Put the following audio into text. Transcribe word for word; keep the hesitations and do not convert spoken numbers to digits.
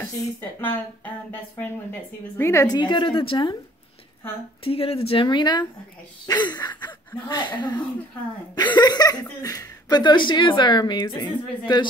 She said my um, best friend when Betsy was Rita, do you go to the gym? Huh? Do you go to the gym, Rita? Okay, shh. Not a long time. This is But those shoes are amazing. This is Those